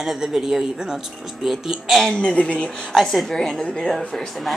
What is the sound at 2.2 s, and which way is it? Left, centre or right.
A woman's voice, left.